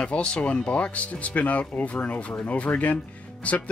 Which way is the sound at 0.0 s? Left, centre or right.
Left.